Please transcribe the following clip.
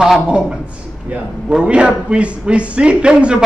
moments. Yeah. Where we see things about.